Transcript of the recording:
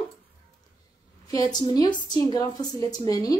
فيها 68 غرام فاصلة 80.